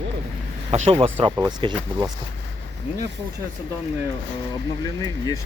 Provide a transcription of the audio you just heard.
А що у вас трапилось, скажіть, будь ласка? У меня, получается, данные обновлены, есть.